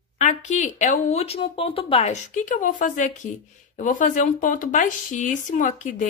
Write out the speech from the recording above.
Aqui é o último ponto baixo. O que que eu vou fazer aqui? Eu vou fazer um ponto baixíssimo aqui dentro.